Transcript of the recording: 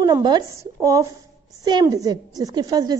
Numbers of same digit, जिसके first digit.